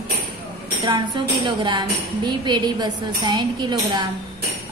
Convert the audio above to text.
300 kilogram, બી પેઢી 260 kilogram.